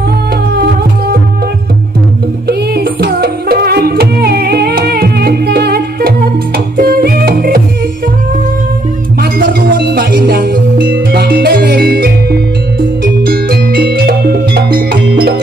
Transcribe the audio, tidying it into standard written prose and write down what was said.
Isun make tetep duwe riko. Matur nuwun Mbak Indah, Mbak Neneng.